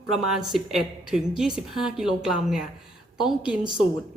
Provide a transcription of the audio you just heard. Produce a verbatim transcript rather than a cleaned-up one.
ประมาณ สิบเอ็ดถึงยี่สิบห้า กิโลกรัมเนี่ยต้องกินสูตร